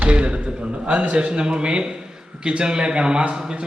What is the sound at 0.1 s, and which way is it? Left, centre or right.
A man's voice, right.